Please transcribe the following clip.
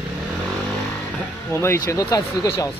我们以前都站10个小时。